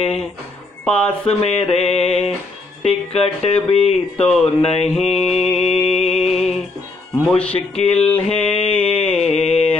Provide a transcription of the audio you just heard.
पास मेरे टिकट भी तो नहीं, मुश्किल है।